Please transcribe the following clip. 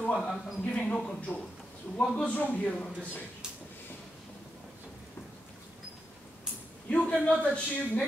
1, I'm giving no control. So what goes wrong here on this range? You cannot achieve.